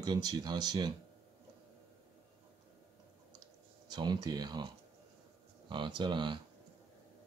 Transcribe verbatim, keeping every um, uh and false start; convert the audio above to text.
跟其他线重叠哈。好，再来。